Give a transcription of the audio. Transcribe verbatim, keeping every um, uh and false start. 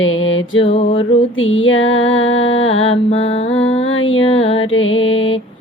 જો રુદિયા માય રે.